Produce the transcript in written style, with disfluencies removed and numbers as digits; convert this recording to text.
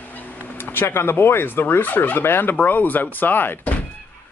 Check on the boys, the roosters, the band of bros outside.